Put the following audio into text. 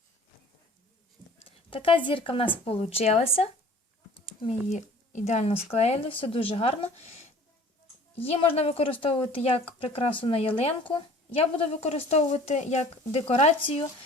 Така зірка в нас вийшла. Ми її ідеально склеїли, все дуже гарно. Її можна використовувати як прикрасу на ялинку. Я буду використовувати як декорацію.